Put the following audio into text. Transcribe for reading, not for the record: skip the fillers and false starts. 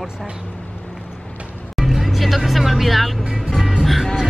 Almorzar. Siento que se me olvida algo.